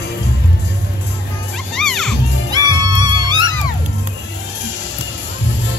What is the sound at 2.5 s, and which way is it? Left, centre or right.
Music, centre.